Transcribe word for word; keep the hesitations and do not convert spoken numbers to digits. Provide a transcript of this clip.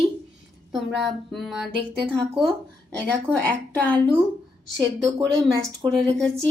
তোমরা দেখতে থাকো। এই দেখো, একটা আলু সেদ্ধ করে ম্যাশড করে রেখেছি।